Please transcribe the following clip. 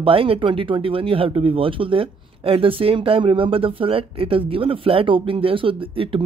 Buying at 2021, you have to be watchful there. At the same time, remember the fact it has given a flat opening there, so it